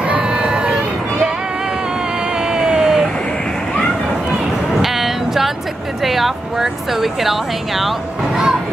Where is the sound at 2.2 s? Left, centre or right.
Centre.